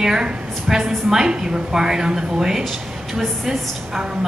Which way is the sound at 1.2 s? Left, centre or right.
Centre.